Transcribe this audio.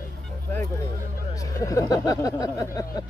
最後に。